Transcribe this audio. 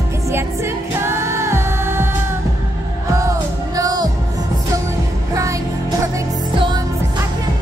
Is yet to come. Oh no, slowly crying, perfect storms. I can.